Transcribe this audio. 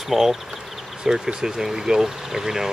Small circuses, and we go every now.